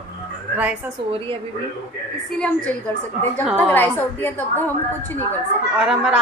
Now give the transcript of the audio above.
रायसा सो रही है अभी भी, इसीलिए हम चिल कर सकते हैं। जब तक रायसा होती है तब तक हम कुछ नहीं कर सकते। और हमारा।